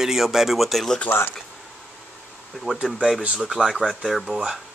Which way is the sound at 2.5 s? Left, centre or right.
Centre.